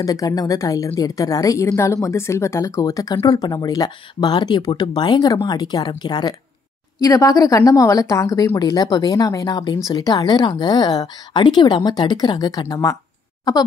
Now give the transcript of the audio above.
அந்த கன்னை வந்து தலையிலிருந்து எடுத்துறாரு. இருந்தாலும் வந்து செல்வத்தால கோவத்தை கண்ட்ரோல் பண்ண முடியல. பாரதியை போட்டு பயங்கரமா அடிக்க ஆரம்பிக்கிறாரு. இதை பாக்குற கண்ணம்மாவால தாங்கவே முடியல. இப்ப வேணாம் வேணாம் அப்படின்னு சொல்லிட்டு அழுறாங்க. அடிக்க விடாம தடுக்கிறாங்க கண்ணம்மா. அப்ப.